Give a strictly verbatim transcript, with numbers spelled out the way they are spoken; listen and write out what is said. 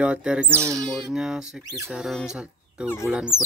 Oternya umurnya sekitaran satu bulan.